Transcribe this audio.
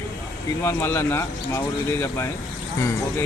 తీన్మార్ మల్లన్న మా ఊరు విలేజ్ అబ్బాయి. ఓకే.